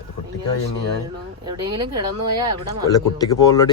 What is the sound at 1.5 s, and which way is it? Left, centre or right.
Speech, centre.